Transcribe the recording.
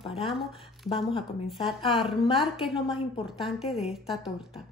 Paramos, vamos a comenzar a armar, que es lo más importante de esta torta.